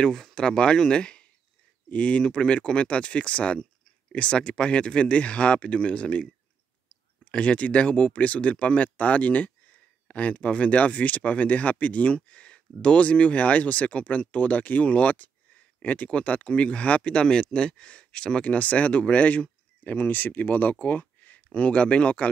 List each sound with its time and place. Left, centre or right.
0.0 s speech: centre
7.2 s speech: left
20.8 s a sound: left
21.5 s speech: left